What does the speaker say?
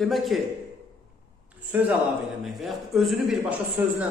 Demək ki, söz əlavə eləmək və yaxud özünü birbaşa sözlə.